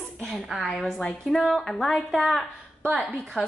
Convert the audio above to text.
And I was like, you know, I like that, but because